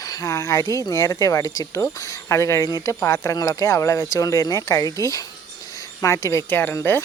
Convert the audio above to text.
അരി നേരത്തെ വടിച്ചിട്ടു. അത് കഴിഞ്ഞിട്ട് പാത്രങ്ങളൊക്കെ അവളെ വെച്ചുകൊണ്ട് തന്നെ കഴുകി മാറ്റി വെക്കാറുണ്ട്.